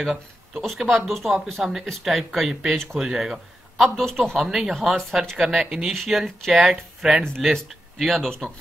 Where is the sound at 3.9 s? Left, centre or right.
Centre.